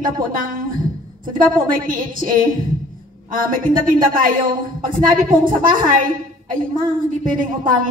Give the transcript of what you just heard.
Po ng, so di ba po may PHA, may tinda-tinda tayo. Pag sinabi pong sa bahay, ay ma, hindi pwedeng utangin.